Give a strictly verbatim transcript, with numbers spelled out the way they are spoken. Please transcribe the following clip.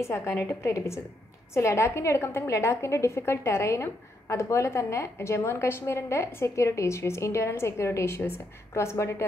ആക്കാനായിട്ട് പ്രേരിപ്പിച്ചത്. So ലഡാക്കിന്റെ എടുക്കുമ്പോഴത്തേക്കും ലഡാക്കിന്റെ difficult ടെറൈനും അതുപോലെ തന്നെ ജമ്മു ആൻഡ് കാശ്മീരിന്റെ security issues, internal security issues, cross border.